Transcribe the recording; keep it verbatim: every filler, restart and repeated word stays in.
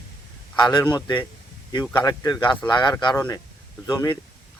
আলের মধ্যে ইউক্যালিপটাস গাছ লাগার কারণে জমির।